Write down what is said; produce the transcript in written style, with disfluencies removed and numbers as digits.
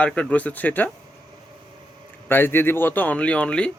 আরেকটা ড্রেস হচ্ছে এটা, প্রাইস দিয়ে দিব কত? অনলি।